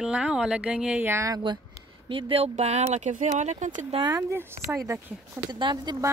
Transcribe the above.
Lá, olha, ganhei água. Me deu bala, quer ver? Olha a quantidade. Sair daqui. Quantidade de bala.